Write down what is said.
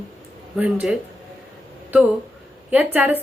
म्हणजेच तो या चार.